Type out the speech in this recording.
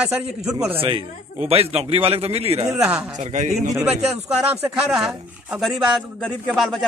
Sir जी, झूठ बोल रहे हैं? सही है, वो भाई नौकरी वाले को तो मिल ही रहा है, मिल रहा है, सरकारी लेकिन बीवी बच्चा उसको आराम से खा रहा है और गरीब के बाल बच्चा।